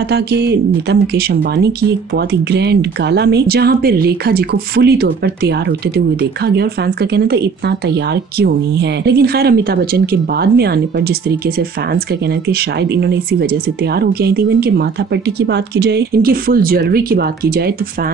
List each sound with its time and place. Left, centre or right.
0.1 s speech: right